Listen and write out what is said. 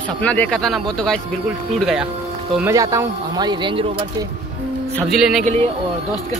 सपना देखा था ना वो तो गाइस बिल्कुल टूट गया। तो मैं जाता हूँ हमारी रेंज रोवर से सब्जी लेने के लिए और दोस्त के।